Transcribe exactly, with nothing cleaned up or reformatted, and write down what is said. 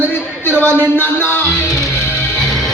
ಮೆರೆಯುತ್ತಿರುವ ನಿನ್ನನ್ನು.